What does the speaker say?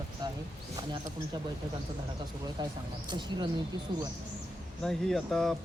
आहे आणि आता तुमच्या बैठकांचा धडाका सुरू आहे, काय सांगाल, कशी रणनीती सुरू आहे? नाही, ही आता.